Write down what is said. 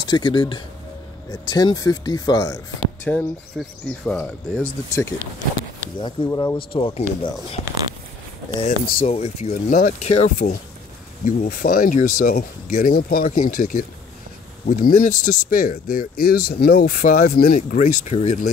Ticketed at 10:55. 10:55. There's the ticket. Exactly what I was talking about. And so if you're not careful, you will find yourself getting a parking ticket with minutes to spare. There is no 5-minute grace period.